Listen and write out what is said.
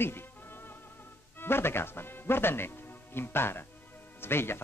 Ridi. Guarda Gassman, guarda Annette, impara, sveglia.